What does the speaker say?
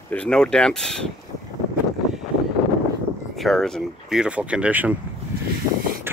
There's no dents. The car is in beautiful condition.